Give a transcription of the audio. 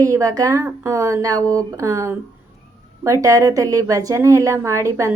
ಇವಾಗ ನಾವು ವಠಾರದಲ್ಲಿ ಭಜನೆ ಎಲ್ಲ ಮಾಡಿ.